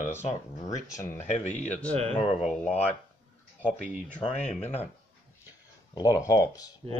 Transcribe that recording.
It's not rich and heavy. It's more of a light, hoppy dream, isn't it? A lot of hops. Yeah.